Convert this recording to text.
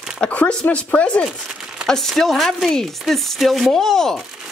A Christmas present! I still have these! There's still more!